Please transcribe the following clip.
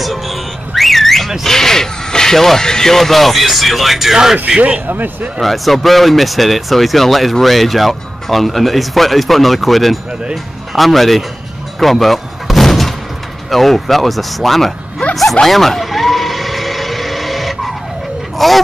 I missed it. Killer, killer Burl. Obviously like to hurt people. I missed it. Right, so Burley mishit it, so he's going to let his rage out on, and he's put another quid in. Ready? I'm ready. Go on, Burl. Oh, that was a slammer. Slammer. Oh